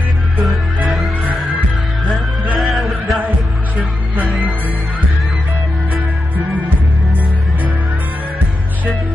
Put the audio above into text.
ก็เดียวใจ และแม้วันใดฉันไม่ตื่น ฉัน